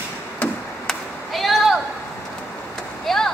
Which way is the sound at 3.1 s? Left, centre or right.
Centre.